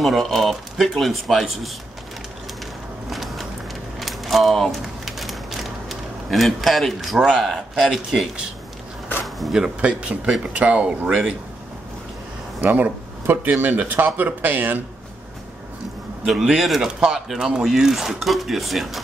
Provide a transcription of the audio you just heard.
Of the pickling spices, and then pat it dry, patty cakes. And get some paper towels ready, and I'm going to put them in the top of the pan, the lid of the pot that I'm going to use to cook this in.